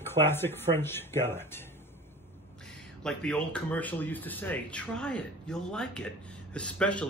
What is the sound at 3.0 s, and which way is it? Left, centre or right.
Speech, centre.